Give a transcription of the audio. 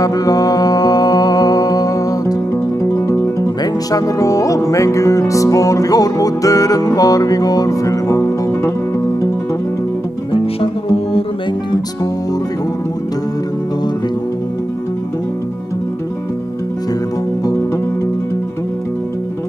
Blad. Människan rår, men Gud spår. Vi går mot döden var vi går. Filibom. Människan rår, men Gud spår. Vi går mot döden var vi går. Filibom.